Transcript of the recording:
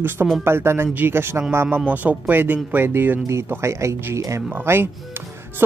Gusto mong palitan ng GCash ng mama mo, so pwedeng pwede yun dito kay IGM, okay? So,